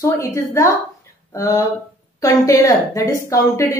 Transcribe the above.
So it is the container that is counted.